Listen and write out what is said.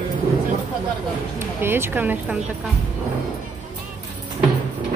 Печка в них там така.